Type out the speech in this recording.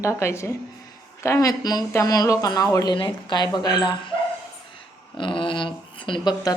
टाकायचे. काय माहीत मग त्यामुळे लोकांना आवडले नाहीत काय बघायला, कोणी बघतात.